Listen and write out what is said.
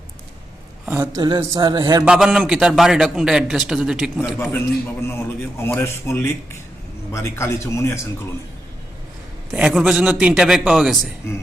তাহলে স্যার, হ্যাঁ, বাবার নাম কি, তার বাড়িটা কোনটা, অ্যাড্রেসটা যদি ঠিক মতো? তার বাবার নাম হলো গিয়ে অমরেশ মল্লিক, বাড়ি কালীচৌমুহনী SN colony. তো এখন পর্যন্ত তিনটা ব্যাগ পাওয়া গেছে।